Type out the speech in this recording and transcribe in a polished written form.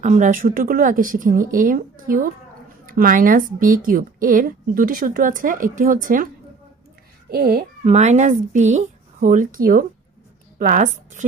আমরা সূত্রগুলো আগে শিখে নিই। A cube minus B cube এর দুটি সূত্র আছে। একটি হচ্ছে A minus B whole cube plus three।